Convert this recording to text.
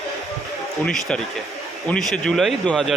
19 তারিখে, 19শে জুলাই।